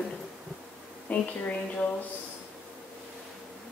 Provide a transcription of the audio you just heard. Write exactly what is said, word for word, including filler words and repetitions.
Thank your angels.